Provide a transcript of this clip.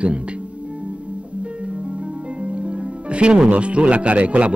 Când. Filmul nostru, la care colaborează.